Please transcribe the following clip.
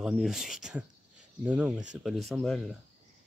Ramener le suite. Non, non, c'est pas 200 balles là.